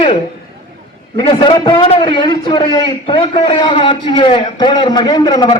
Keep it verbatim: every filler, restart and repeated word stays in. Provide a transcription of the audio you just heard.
மிக சிறப்பான ஒரு எழுச்சி உரையை துவக்க உரையாக ஆற்றிய தோழர் மகேந்திரன் அவர்கள்.